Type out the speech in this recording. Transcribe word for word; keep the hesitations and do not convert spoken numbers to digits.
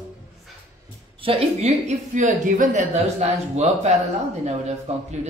So if you if you are given that those lines were parallel, then I would have concluded.